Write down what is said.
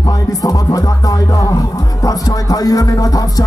Find this summer product neither. Top striker, hear me no top striker.